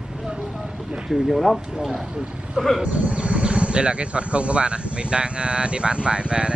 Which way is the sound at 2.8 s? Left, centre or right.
Right.